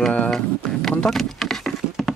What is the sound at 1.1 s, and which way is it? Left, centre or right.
Patter, centre.